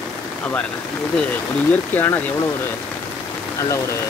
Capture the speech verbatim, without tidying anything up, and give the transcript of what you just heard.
பாருங்க, இது ஒரு இயற்கையான, அது எவ்வளோ ஒரு நல்ல ஒரு.